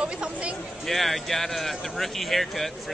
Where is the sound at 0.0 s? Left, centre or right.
Centre.